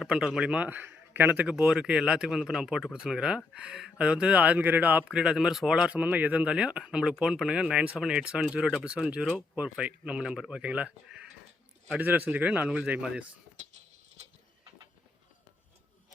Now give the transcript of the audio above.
பண்ணுறது மூலிமா கிணத்துக்கு, போருக்கு, எல்லாத்துக்கும் வந்து இப்போ நான் போட்டு கொடுத்துனுக்குறேன். அது வந்து on grid, of grid, அது மாதிரி சோலார் சம்மந்தமாக எது இருந்தாலும் நம்மளுக்கு ஃபோன் பண்ணுங்கள். 9787077045 நம்ம நம்பர், ஓகேங்களா? அடுத்த செஞ்சுக்கிறேன். நான் உங்கள் ஜெய் மாதேஷ்.